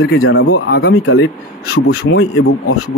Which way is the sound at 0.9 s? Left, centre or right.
Left.